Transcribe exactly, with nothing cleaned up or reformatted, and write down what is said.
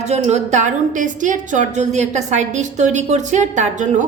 জন্য দারুণ টেস্টি আর চটজলদি একটা সাইড ডিশ তৈরি করছি, আর তার জন্য।